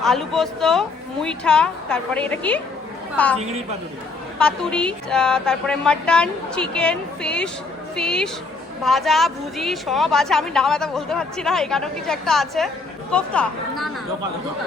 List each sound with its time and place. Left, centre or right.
0.0 s a woman's voice: centre
3.3 s a woman's voice: right
4.4 s a woman's voice: centre